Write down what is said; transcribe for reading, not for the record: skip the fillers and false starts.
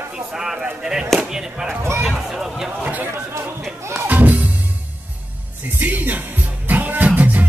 Pizarra, el derecho viene para Conde, demasiado abierto, el cuerpo se coloca el Cecina. Ahora.